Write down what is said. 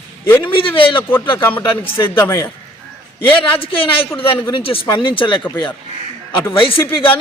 8,000 కోట్లకు అమ్మటానికి సిద్ధమయ్యారు. ఏ రాజకీయ నాయకుడు దాని గురించి స్పందించలేకపోయారు. అటు వైసీపీ కానీ.